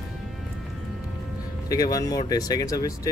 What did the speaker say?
ठीक है, one more test, second service test.